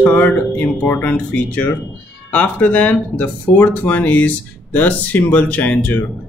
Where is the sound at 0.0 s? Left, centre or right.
Left.